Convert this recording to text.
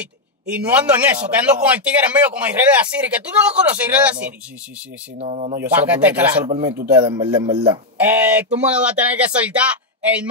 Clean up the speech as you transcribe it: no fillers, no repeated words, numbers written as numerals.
Y no ando en eso, que ando con el tigre mío, con el rey de la City, que tú no lo conoces, el rey de la City. Sí, no, yo se lo permito, yo se lo permito a ustedes, en verdad, en verdad. Tú me lo vas a tener que soltar el